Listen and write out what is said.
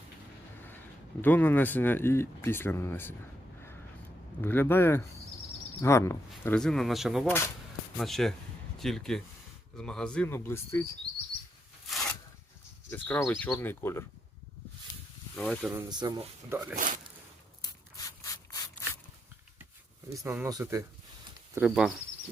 До нанесення і після нанесення. Виглядає гарно. Резина наче нова, наче тільки з магазину, блистить. Яскравий чорний колір. Давайте нанесемо далі. Звісно, наносити треба.